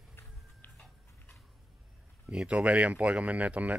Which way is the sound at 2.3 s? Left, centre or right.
Right.